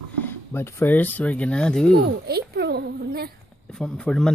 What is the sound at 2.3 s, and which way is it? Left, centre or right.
A child's voice, right.